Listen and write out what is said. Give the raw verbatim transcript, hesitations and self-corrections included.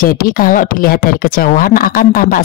Jadi kalau dilihat dari kejauhan akan tampak.